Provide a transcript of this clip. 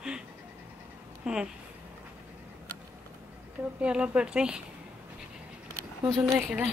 Creo que ya lo perdí. No sé dónde dejé.